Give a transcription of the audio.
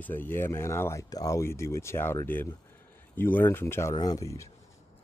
He said, yeah, man, I like to always do what Chowder did. You learn from Chowder, huh, peeps?